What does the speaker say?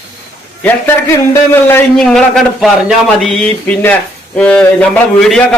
എത്രക്ക് ഉണ്ട് എന്നുള്ളത് ഇനി നിങ്ങളൊക്കെ പറഞ്ഞാ മതി. പിന്നെ നമ്മളെ വീഡിയോ.